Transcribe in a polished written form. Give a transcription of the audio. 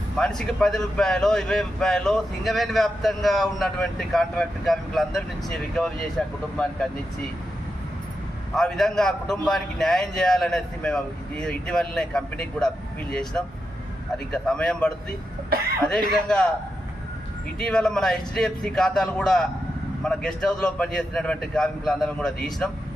మనిషికి 10 రూపాయలు 20 రూపాయలు సింగరేణి వ్యాప్తంగా ఉన్నటువంటి కాంట్రాక్ట్ కార్మికులందరి నుంచి రికవరీ చేసి ఆ కుటుంబానికి అందించి ఆ విధంగా ఆ కుటుంబానికి న్యాయం చేయాలనేసి మేము ఇటీవలనే కంపెనీకి కూడా అప్పీల్ చేసినాం. అది ఇంకా సమయం పడుతుంది. అదేవిధంగా ఇటీవల మన హెచ్డిఎఫ్సి ఖాతాలు కూడా మన గెస్ట్ హౌస్లో పనిచేస్తున్నటువంటి కార్మికులందరం కూడా తీసినాం.